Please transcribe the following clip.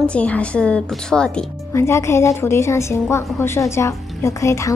景还是不错的。玩家可以在土地上闲逛或社交，又可以躺。